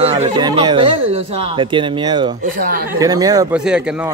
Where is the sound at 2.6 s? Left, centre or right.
Right.